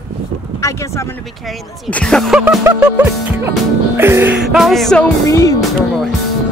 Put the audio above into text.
I guess I'm going to be carrying the team. Oh my god. That was so mean. Normally.